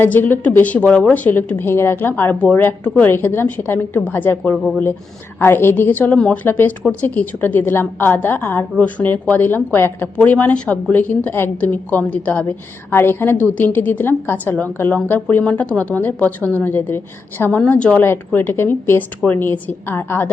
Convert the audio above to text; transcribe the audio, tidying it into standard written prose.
যেগুলো একটু বেশি বড় বড় সেগুলো একটু ভেঙে রাখলাম, আর বড় এক টুকরো রেখে দিলাম, সেটা আমি একটু ভাজা করব বলে। আর এদিকে চলো মশলা পেস্ট করছি, কিছুটা দিয়ে দিলাম আদা আর রসুনের কোয়া দিলাম কয়েকটা, পরিমাণে সবগুলোই কিন্তু একদমই কম দিতে হবে। আর এখানে 2-3টে দিয়ে দিলাম কাঁচা লঙ্কা। লঙ্কার পরিমাণটা তোমরা তোমাদের পছন্দ অনুযায়ী দেবে। সামান্য জল অ্যাড করে এটাকে আমি পেস্ট করে নিয়েছি। আর আদা।